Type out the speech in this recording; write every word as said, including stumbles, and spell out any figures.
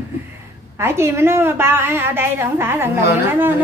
Phải chi mà nó bao ở đây là không thả lần lần nó nó.